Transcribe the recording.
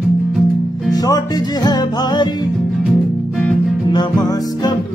Shortage है भारी, ना मास्क।